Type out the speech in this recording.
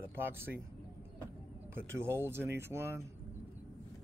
Epoxy. Put two holes in each one.